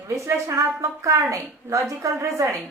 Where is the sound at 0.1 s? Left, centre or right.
Right.